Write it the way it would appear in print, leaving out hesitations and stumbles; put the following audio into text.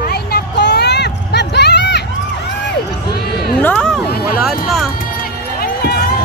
Ay, nako! Baba! No! Wala na.